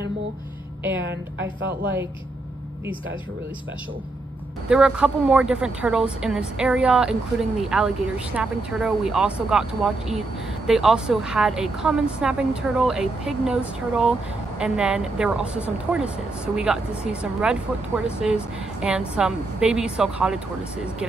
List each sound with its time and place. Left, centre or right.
1.0 s a woman's voice: right
4.6 s a woman's voice: centre